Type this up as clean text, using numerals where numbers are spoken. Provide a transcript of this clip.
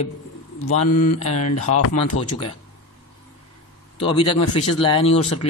1.5 month हो चुका है, तो अभी तक मैं फिशेज़ लाया नहीं और।